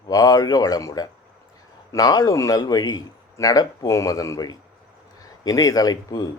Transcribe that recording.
வாழ்க வளமுடன். நாளும் நல்வழி, நடப்போம் அதன் வழி. இன்றைய தலைப்பு.